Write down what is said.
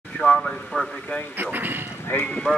Charlie's Perfect Angel. Hayden.